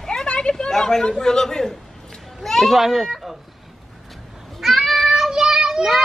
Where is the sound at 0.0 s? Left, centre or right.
Left.